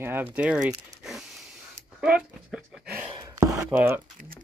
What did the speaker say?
Have dairy. But.